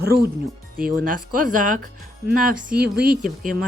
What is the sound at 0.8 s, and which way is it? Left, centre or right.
Speech, centre.